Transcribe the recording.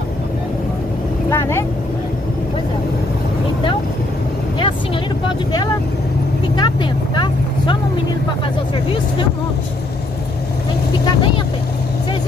Lá, né? Pois é. Então, é assim, ali no pódio dela, ficar atento, tá? Só no menino para fazer o serviço, tem um monte. Tem que ficar bem atento. Vocês